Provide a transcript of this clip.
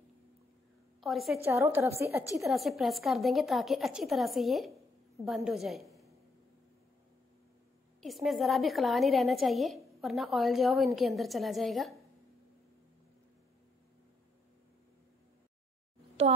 और इसे चारों तरफ से अच्छी तरह से प्रेस कर देंगे ताकि अच्छी तरह से ये बंद हो जाए। इसमें ज़रा भी खला नहीं रहना चाहिए, वरना ऑयल जो है वो इनके अंदर चला जाएगा। तो।